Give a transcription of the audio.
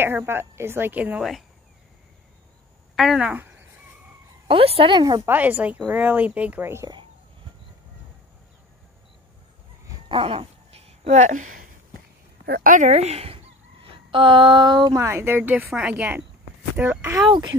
Her butt is like in the way. I don't know. All of a sudden her butt is like really big right here. I don't know. But her udder, oh my, they're different again. They're, ow, can